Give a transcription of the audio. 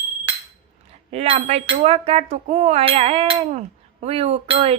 ลามไปทั่วกะทุกหัวละแห่ง วิวเคย